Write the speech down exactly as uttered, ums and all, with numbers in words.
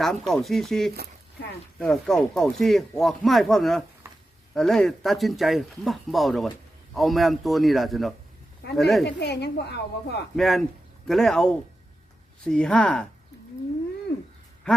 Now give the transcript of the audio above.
สามเก้าสี่สี่ ค่ะ เออเก้าเก้าสี่ออกไม้พร้อมนะก็เลยตัดสินใจบ่บ่เอาดอกเว้ยเอาแม่มตัวนี้ล่ะซั่นดอก ฟัน ก็เลย ได้แท้ๆยังบ่เอาบ่พ่อ แม่นก็เลยเอาสี่ห้า อืม